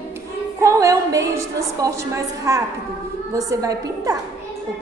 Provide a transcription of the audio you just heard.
Qual é o meio de transporte mais rápido? Você vai pintar.